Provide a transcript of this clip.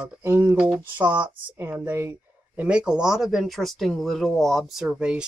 Angled shots, and they make a lot of interesting little observations.